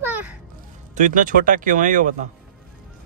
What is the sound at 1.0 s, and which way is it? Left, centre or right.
Speech, centre.